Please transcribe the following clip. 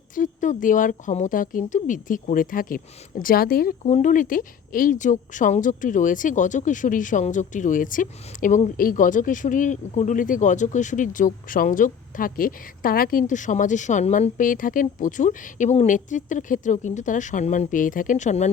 নেতৃত্ব দেওয়ার ক্ষমতা কিন্তু বৃদ্ধি করে থাকে। যাদের কুণ্ডলিতে এই যোগ সংযোগটি রয়েছে, গজকেশরী সংযোগটি রয়েছে এবং এই গজকেশরীর কুণ্ডলিতে গজকেশরীর যোগ সংযোগ থাকে, তারা কিন্তু সমাজে সম্মান পেয়ে থাকেন প্রচুর এবং নেতৃত্বের ক্ষেত্রেও কিন্তু তারা সম্মান পেয়ে থাকেন, সম্মান।